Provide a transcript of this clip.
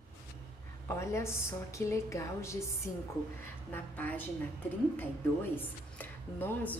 Olha só que legal, G5. Na página 32, nós